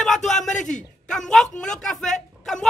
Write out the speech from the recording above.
B'a to Amérique ka mɔgɔ kunkolo kafe ka mɔgɔ.